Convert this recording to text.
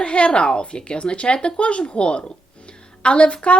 Herauf, яке означає також вгору. Але в